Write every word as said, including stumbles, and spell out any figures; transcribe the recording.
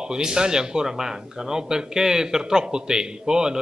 In Italia ancora mancano perché per troppo tempo.